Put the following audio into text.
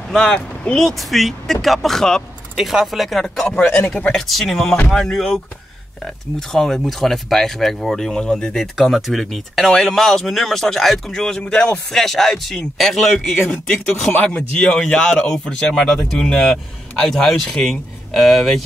Naar Lotfi, de kappergrap. Ik ga even lekker naar de kapper en ik heb er echt zin in, want mijn haar nu ook. Ja, het moet gewoon even bijgewerkt worden, jongens, want dit kan natuurlijk niet. En al helemaal als mijn nummer straks uitkomt, jongens, ik moet er helemaal fresh uitzien. Echt leuk, ik heb een TikTok gemaakt met Gio en Jade over, zeg maar, dat ik toen uit huis ging. Weet je.